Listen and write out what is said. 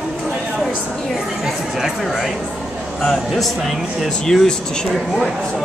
Like for a spear. That's exactly right. This thing is used to shape wood. So.